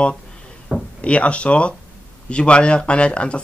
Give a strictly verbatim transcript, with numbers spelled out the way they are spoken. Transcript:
هي الشروط. يجب على القناة أن.